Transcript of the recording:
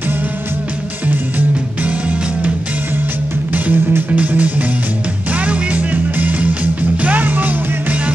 Tired of weeping, I'm tired of moaning, and I'm